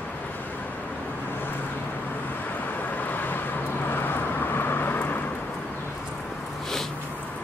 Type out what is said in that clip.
(no speech)